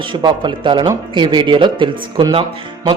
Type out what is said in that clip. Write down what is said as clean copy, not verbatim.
శుభ ఫలితాలను ఈ వీడియోలో తెలుసుకుందాం.